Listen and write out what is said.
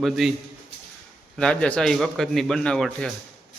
બધી રાજાશાહી વખતની બનાવટ છે.